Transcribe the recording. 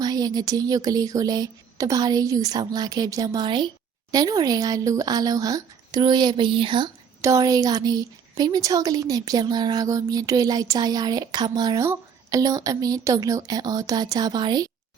ရဲ့ငကြင်းရုပ်ကလေးကိုလည်းတပါးလေးယူဆောင်လာခဲ့ပြန်ပါတယ်။နန်းတော်တွေကလူအားလုံးဟာသူတို့ရဲ့ဘရင်ဟာတောထဲကနေမိန်းမချောကလေးနဲ့ပြန်လာတာကိုမြင်တွေ့လိုက်ကြရတဲ့အခါမှာတော့အလွန်အမင်းတုန်လှုပ်အံ့ဩသွားကြပါတယ်။